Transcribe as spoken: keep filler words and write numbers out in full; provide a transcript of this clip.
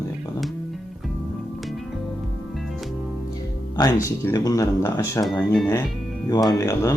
Yapalım. Aynı şekilde bunların da aşağıdan yine yuvarlayalım.